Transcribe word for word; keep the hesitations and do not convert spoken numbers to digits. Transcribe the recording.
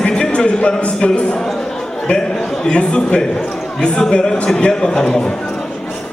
Bütün çocuklarımızı istiyoruz. Ben Yusuf Bey, Yusuf Beratçı, gel bakalım oğlum.